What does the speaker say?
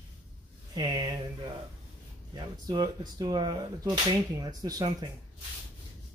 And yeah, let's do a painting. Let's do something.